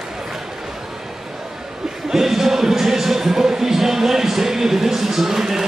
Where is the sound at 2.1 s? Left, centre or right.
Centre.